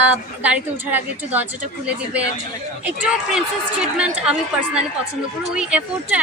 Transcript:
গাড়িতে ওঠার আগে একটু দরজাটা খুলে দিবে, একটু প্রিন্সেস ট্রিটমেন্ট আমি পার্সোনালি পছন্দ করি। ওই এফোর্টটা।